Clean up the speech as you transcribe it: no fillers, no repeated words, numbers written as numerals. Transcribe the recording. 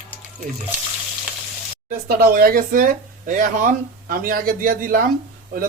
এই যে বেরেস্তাটা হয়ে গেছে। এখন আমি আগে দিয়ে দিলাম হইলো।